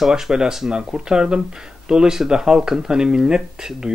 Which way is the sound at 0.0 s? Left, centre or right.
Centre.